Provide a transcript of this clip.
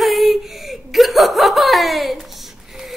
Gosh!